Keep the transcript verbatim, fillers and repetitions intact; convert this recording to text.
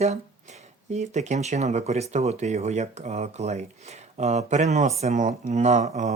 І таким чином використовувати його як клей. Переносимо на